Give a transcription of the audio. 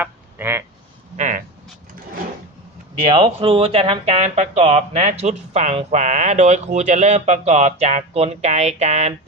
นะฮะ เดี๋ยวครูจะทำการประกอบนะชุดฝั่งขวา โดยครูจะเริ่มประกอบจากกลไกการ